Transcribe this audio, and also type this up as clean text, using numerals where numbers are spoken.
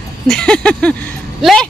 Le.